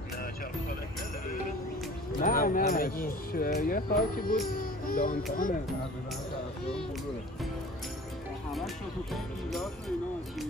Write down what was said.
نه، یه پارکی بود downtown ه، تقریبا طرفدار بلوره. همه شکوفه گیلاس و اینا.